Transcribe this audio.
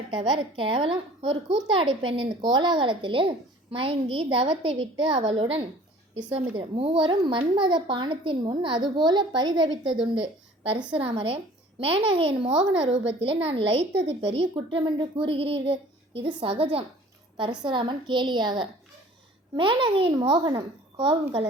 கேவலம் ஒரு கூத்தாடி பெண்ணின் கோலாகலத்திலே மயங்கி தவத்தை விட்டு அவளுடன். விஸ்வாமித்திரர்: மூவரும் மன்மத பாணத்தின் முன் அதுபோல பரிதவித்ததுண்டு. பரசுராமரே, மேனகையின் மோகன ரூபத்திலே நான் லயித்தது பெரிய குற்றமென்று கூறுகிறீர்கள். இது சகஜம். பரசுராமன் கேலியாக: மேனகையின் மோகனம். கோபம் கலந்த.